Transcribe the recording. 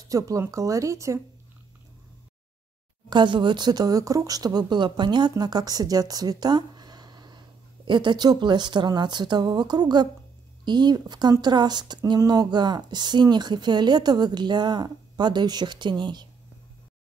В теплом колорите. Показываю цветовой круг, чтобы было понятно, как сидят цвета. Это теплая сторона цветового круга и в контраст немного синих и фиолетовых для падающих теней.